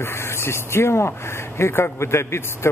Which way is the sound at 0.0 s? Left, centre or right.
Left.